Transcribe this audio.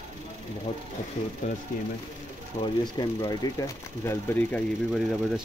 बहुत खूबसूरत colour scheme है। और ये इसका एम्ब्रॉयडर्ड है रेलबरी का, ये भी बड़ी ज़बरदस्त।